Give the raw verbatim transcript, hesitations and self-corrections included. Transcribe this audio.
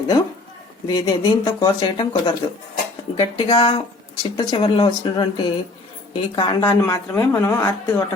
దీంతో కూర చేయటం కుదరదు. గట్టిగా చిట్ట చివరిలో వచ్చినటువంటి ఈ కాండాన్ని మాత్రమే మనం అరటి తోట.